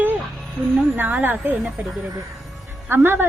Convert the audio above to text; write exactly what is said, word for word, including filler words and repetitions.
உண்ணும் நாளாக எண்ணப்படுகிறது. அமாவாசை.